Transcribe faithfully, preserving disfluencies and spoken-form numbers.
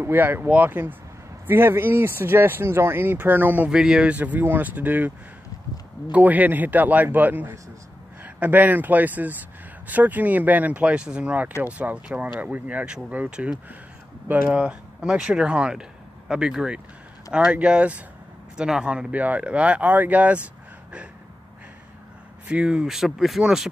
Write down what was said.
We out walking. If you have any suggestions on any paranormal videos, if you want us to do, go ahead and hit that like button. Places. Abandoned places. Search any abandoned places in Rock Hill, South Carolina that we can actually go to. But uh, make sure they're haunted. That'd be great. All right, guys. If they're not haunted, it'll be all right. All right, all right, guys. If you if you want to support.